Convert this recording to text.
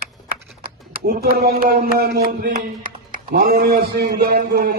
উত্তরবঙ্গ উন্নয়ন মন্ত্রী মাননীয় শ্রী উদয়ন গুহ।